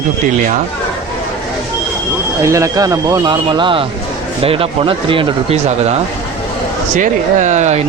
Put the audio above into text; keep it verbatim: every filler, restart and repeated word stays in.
Fifty இல்லையா? இல்லைனாக்கா நம்ம நார்மலாக டைரெக்டாக போனால் three hundred rupees ஆகுதான். சரி.